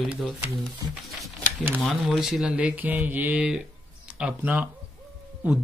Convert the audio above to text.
कि मान मौर्य शिलालेख हैं ये अपना।